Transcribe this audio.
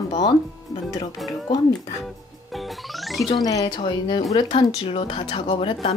한번 만들어 보려고 합니다. 기존에 저희는 우레탄 줄로 다 작업을 했다면